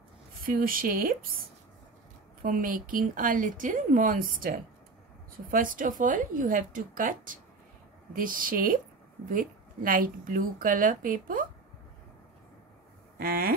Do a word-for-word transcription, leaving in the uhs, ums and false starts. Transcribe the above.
Few shapes for making a little monster. So first of all, you have to cut this shape with light blue color paper and